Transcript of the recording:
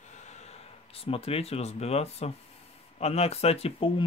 Смотреть, разбираться. Она, кстати, по